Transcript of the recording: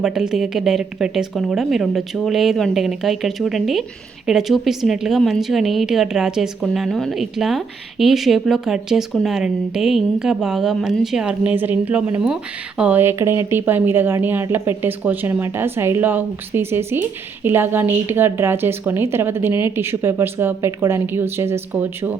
బట్టలు తీగకే డైరెక్ట్ పెట్టేసుకొని కూడా మీరు ఉండొచ్చు. లేదు అంటే కనుక ఇక్కడ చూడండి, ఇక్కడ చూపిస్తున్నట్లుగా మంచిగా నీట్గా డ్రా చేసుకున్నాను. ఇట్లా ఈ షేప్లో కట్ చేసుకున్నారంటే ఇంకా బాగా మంచి ఆర్గనైజర్ ఇంట్లో మనము ఎక్కడైనా టీపాయ్ మీద కానీ అట్లా పెట్టేసుకోవచ్చు అనమాట. సైడ్లో ఆ హుక్స్ తీసేసి ఇలాగా నీట్గా డ్రా చేసుకొని తర్వాత దీనిని టిష్యూ పేపర్స్గా పెట్టుకోవడానికి యూజ్ చేసేసుకోవచ్చు.